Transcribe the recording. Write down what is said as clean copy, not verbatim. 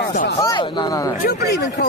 Oi, No. Do you believe in